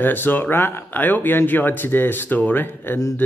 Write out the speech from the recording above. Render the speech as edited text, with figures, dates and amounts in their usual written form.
So, right, I hope you enjoyed today's story, and